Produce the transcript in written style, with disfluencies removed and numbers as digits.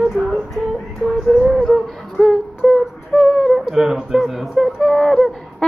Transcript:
I don't know what this is.